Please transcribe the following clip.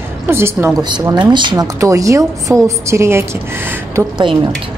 Ну, здесь много всего намешано. Кто ел соус терияки, тот поймет.